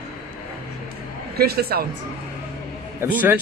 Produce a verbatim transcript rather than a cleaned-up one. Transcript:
Hörst du den Sound? Aber schön.